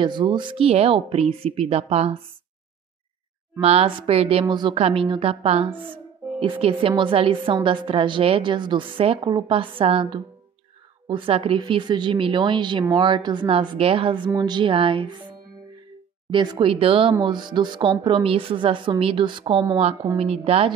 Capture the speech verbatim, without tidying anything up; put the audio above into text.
Jesus, que é o Príncipe da Paz. Mas perdemos o caminho da paz, esquecemos a lição das tragédias do século passado, o sacrifício de milhões de mortos nas guerras mundiais. Descuidamos dos compromissos assumidos como a comunidade.